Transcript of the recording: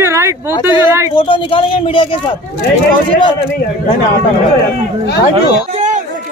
Right, both right. Photo निकालेंगे media के साथ।